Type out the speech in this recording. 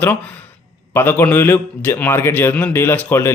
11,000 market జరుగుతుంది deluxe quality.